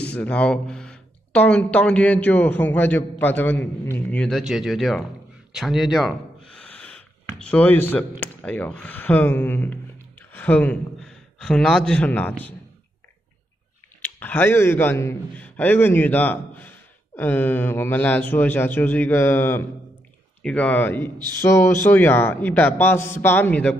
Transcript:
然后当天就很快就把这个女的解决掉了，强奸掉了。所以是，哎呦，很垃圾，很垃圾。还有一个女的，我们来说一下，就是一个收养188米的。